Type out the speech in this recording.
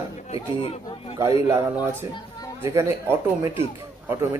একটি গাড়ি লাগানো আছে, যেখানে অটোমেটিক।